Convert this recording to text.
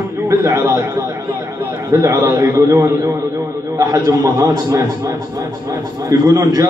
بالعراق يقولون أحد أمهاتنا يقولون جاء.